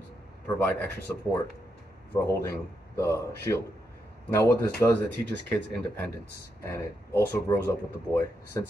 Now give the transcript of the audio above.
provide extra support for holding the shield. Now what this does, it teaches kids independence, and it also grows up with the boy. Since